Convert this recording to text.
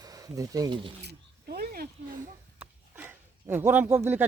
দে, Changi দে। Quorum কোপ দিলে।